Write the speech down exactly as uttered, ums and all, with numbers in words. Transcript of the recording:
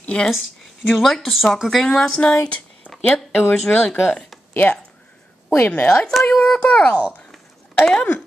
Yes. Did you like the soccer game last night? Yep, it was really good. Yeah. Wait a minute, I thought you were a girl. I am.